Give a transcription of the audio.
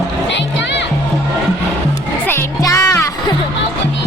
แสงจ้า แสงจ้า